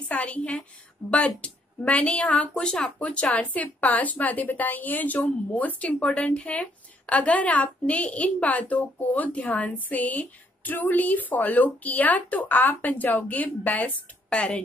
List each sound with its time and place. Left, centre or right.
0.1 s a woman's voice: left
14.3 s speech: left